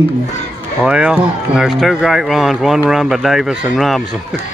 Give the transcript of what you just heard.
Well, there's two great runs, one run by Davis and Robinson.